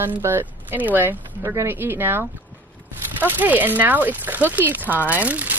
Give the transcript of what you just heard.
But anyway, we're going to eat now. Okay, and now it's cookie time.